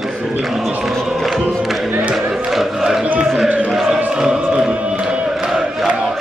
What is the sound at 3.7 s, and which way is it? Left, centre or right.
Choir, centre.